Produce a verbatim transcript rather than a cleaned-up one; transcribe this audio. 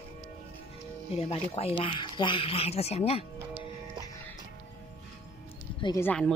Để bà đi quay gà, gà, gà cho xem nhá. Đây cái giàn mới.